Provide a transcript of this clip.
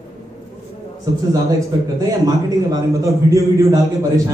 सबसे ज्यादा एक्सपेक्ट करते हैं यार मार्केटिंग के बारे में बताओ, वीडियो वीडियो डाल के परेशान।